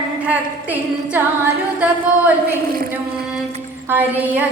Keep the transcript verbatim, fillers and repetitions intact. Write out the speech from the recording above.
കണ്ഠത്തിൻ ചാരുത പോൽ മിന്നും അരിയ.